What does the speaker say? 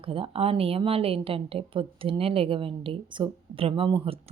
కదా. ఆ నియమాలు ఏంటంటే పొద్దున్నే లెగవండి. సో బ్రహ్మ ముహూర్తం.